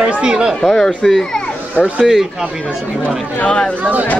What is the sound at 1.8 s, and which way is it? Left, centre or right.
Speech, left.